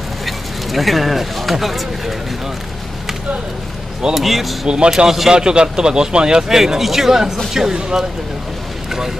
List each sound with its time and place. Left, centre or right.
0.2 s speech: centre
4.1 s speech: centre
4.6 s speech: right
4.9 s speech: centre
5.3 s speech: right
6.6 s speech: centre